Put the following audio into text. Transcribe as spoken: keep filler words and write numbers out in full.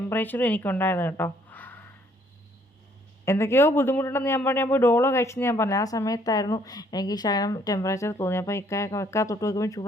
ടെമ്പറേച്ചറും എനിക്കുണ്ടായിരുന്നു കേട്ടോ. എന്തൊക്കെയോ ബുദ്ധിമുട്ടുണ്ടെന്ന് ഞാൻ പറഞ്ഞു. ഞാൻ പോയി ഡോളോ കഴിച്ചെന്ന് ഞാൻ പറഞ്ഞു. ആ സമയത്തായിരുന്നു എനിക്ക് ശകലം ടെമ്പറേച്ചർ തോന്നി. അപ്പോൾ ഇക്ക ഇക്ക തൊട്ട് നോക്കുമ്പോൾ ചൂട്.